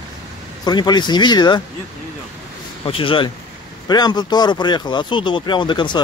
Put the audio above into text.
Сотрудник полиции не видели, да? Нет, не видел. Очень жаль. Прямо по тротуару проехала, отсюда вот прямо до конца.